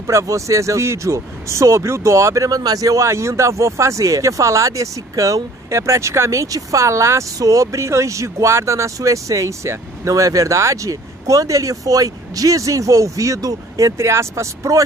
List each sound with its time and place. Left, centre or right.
0.0 s speech: right